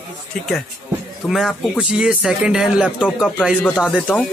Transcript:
ठीक है, तो मैं आपको कुछ ये second hand laptop का प्राइस बता देता हूँ।